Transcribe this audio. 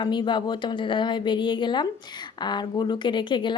আমি বাবু তোমাদের দাদাভাই বেরিয়ে গেলাম, আর গুলুকে রেখে গেলাম।